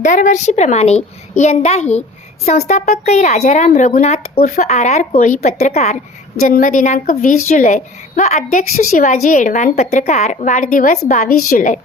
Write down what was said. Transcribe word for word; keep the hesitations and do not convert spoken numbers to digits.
दरवर्षीप्रमाणे यंदाही संस्थापक कै राजाराम रघुनाथ उर्फ आर आर कोळी पत्रकार, जन्मदिनांक वीस जुलै व अध्यक्ष शिवाजी एडवान पत्रकार, वाढदिवस बावीस जुलै.